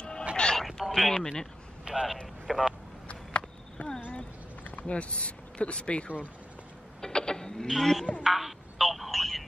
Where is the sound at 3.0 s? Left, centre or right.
Left.